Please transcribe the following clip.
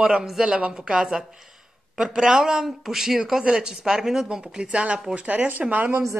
Moram zdajle vam pokazati. Pripravljam pošiljko, zdajle čez par minut bom poklicala poštarja, še malo bom.